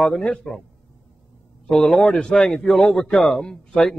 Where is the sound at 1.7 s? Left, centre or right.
Centre.